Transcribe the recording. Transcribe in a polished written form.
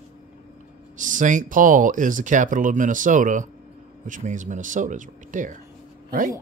St. Paul is the capital of Minnesota, which means Minnesota is right there, right?